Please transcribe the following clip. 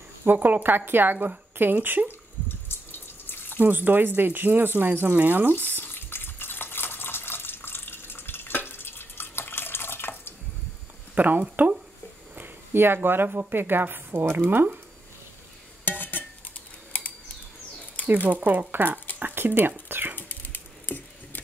Vou colocar aqui água quente, uns 2 dedinhos mais ou menos. Pronto. E agora vou pegar a forma e vou colocar aqui dentro.